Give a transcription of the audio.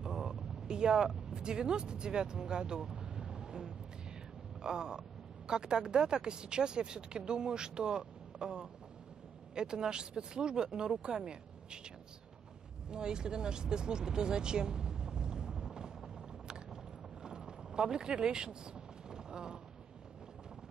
Я в 99-м году, как тогда, так и сейчас, я все-таки думаю, что это наша спецслужба, но руками чеченцев. Ну а если это наша спецслужба, то зачем? Public relations.